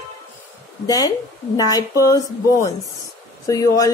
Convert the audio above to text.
Then Knippers bones. So you all